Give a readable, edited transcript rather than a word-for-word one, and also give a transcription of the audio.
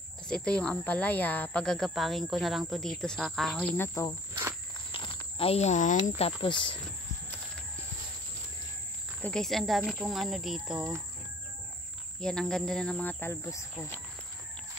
Tapos ito yung ampalaya. Pagagapangin ko na lang to dito sa kahoy na to. Ayan. Tapos ito guys, ang dami kong ano dito. Yan, ang ganda na ng mga talbos ko.